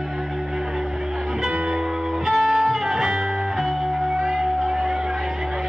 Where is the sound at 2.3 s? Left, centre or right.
Centre.